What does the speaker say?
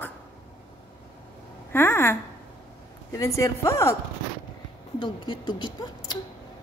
Ha? تبي نصير فوق؟ Dugyot, dugyot mo.